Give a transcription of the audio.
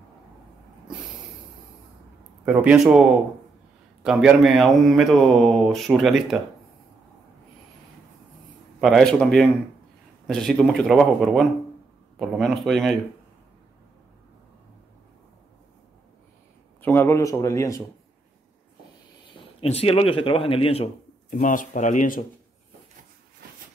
Pero pienso cambiarme a un método surrealista. Para eso también necesito mucho trabajo, pero bueno, por lo menos estoy en ello. Son al óleo sobre el lienzo. En sí el óleo se trabaja en el lienzo, es más para lienzo.